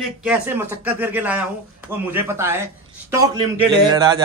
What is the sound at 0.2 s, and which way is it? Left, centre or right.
Speech, centre.